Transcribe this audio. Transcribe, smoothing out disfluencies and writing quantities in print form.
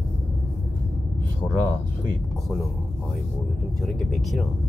소라 수입 코너. 아이고, 요즘 저런 게 맥히나.